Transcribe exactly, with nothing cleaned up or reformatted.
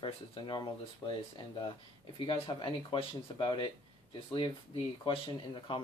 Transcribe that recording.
Versus the normal displays. And uh, if you guys have any questions about it, just leave the question in the comments.